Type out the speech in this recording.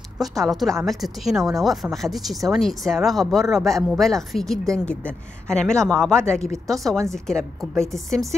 رحت على طول عملت الطحينه وأنا واقفة، ما خدتش ثواني، سعرها بره بقى مبالغ فيه جدا جدا. هنعملها مع بعض. هجيب الطاسه وانزل كده بكوبايه السمسم.